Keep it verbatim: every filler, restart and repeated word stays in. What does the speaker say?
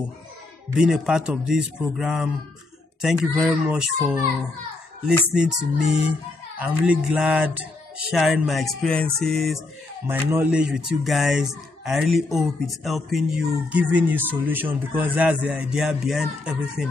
Being a part of this program. Thank you very much for listening to me. I'm really glad sharing my experiences, my knowledge with you guys. I really hope it's helping you, giving you solution, because that's the idea behind everything.